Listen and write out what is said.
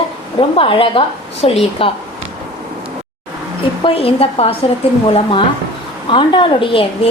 ரொம்ப அழகாக சொல்லியிருக்கா. இப்போ இந்த பாசுரத்தின் மூலமாக ஆண்டாளுடைய